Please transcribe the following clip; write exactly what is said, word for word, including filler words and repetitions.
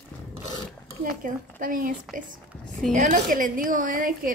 Ya quedó, está bien espeso. Sí. Es lo que les digo, es de que